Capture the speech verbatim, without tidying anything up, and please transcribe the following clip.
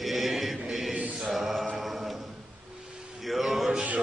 Your.